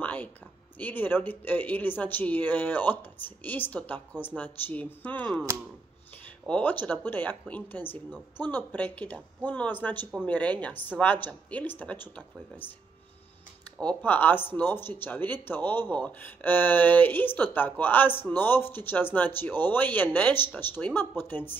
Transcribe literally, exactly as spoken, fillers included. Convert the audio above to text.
Majka ili, rodit, ili znači otac. Isto tako, znači, hmm, ovo će da bude jako intenzivno, puno prekida, puno znači pomirenja, svađa, ili ste već u takvoj vezi. Opa, as novčića, vidite ovo. E, isto tako, as novčića, znači ovo je nešto što ima potencijal.